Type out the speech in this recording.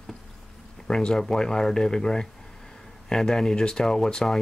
Brings up White Ladder David Gray. And then you just tell it what song.